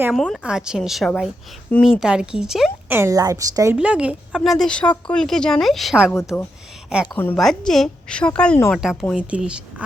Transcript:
কেমন আছেন সবাই? মিতার kitchen and lifestyle ব্লগে আপনাদের সকলকে জানাই স্বাগত। এখন বাজছে সকাল 9:35।